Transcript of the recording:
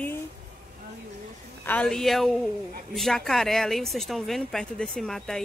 Ali é o jacaré ali, vocês estão vendo perto desse mato aí.